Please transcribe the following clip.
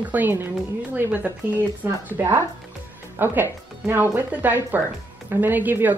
Clean, and usually with a pee it's not too bad. Okay, now with the diaper, I'm gonna give you a